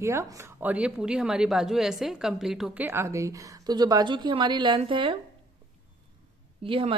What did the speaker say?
किया और ये पूरी हमारी बाजू ऐसे कंप्लीट होके आ गई। तो जो बाजू की हमारी लेंथ है ये हमारी।